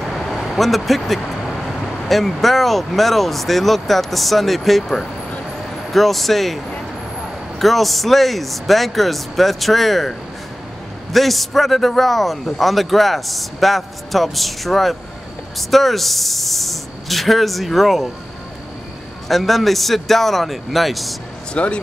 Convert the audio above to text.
When the picnic embarrassed meadows, they looked at the Sunday paper. Girls say, girl slays, bankers, betrayer. They spread it around on the grass, bathtub stripe, stirs, jersey roll. And then they sit down on it, nice. It's not even.